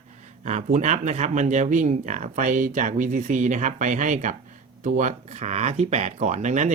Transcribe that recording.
Pull up นะครับ มันจะวิ่งไฟจาก VCC นะครับ ไปให้กับตัวขาที่ 8 ก่อน ดังนั้น